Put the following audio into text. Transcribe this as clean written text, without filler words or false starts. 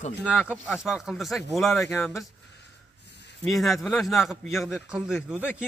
Shunaqa qilib asfalt qildirsak bo'lar ekan, biz mehnat bilan shunaqa qilib yig'dik, qildik dedi. Keyin.